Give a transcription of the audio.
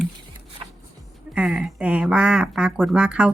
แต่ว่าปรากฏว่าเข้า